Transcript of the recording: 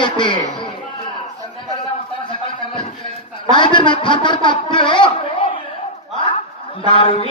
येते. नाही तर थरथर कापते हो. दारू.